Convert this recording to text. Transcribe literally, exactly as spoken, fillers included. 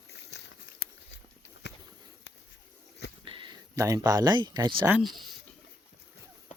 Daming palay, kahit saan.